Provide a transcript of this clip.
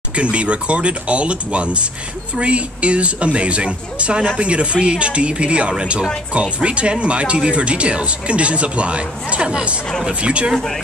Can be recorded all at once. 3 is amazing. Sign up and get a free HD PVR rental. Call 310-MyTV for details. Conditions apply. Tell us the future.